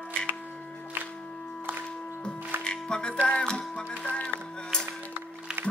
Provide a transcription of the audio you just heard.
Пам'ятаємо, пам'ятаємо.